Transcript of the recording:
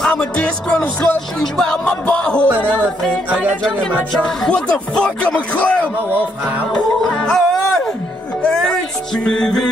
I'm a disgruntled slut, you out my butthole. An elephant, I got junk in my trunk. What the fuck? I'm a clown. I'm a wolf hound. I HPV.